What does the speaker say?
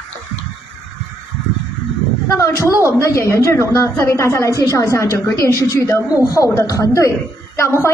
那么除了我们的演员阵容呢，再为大家来介绍一下整个电视剧的幕后的团队，让我们欢。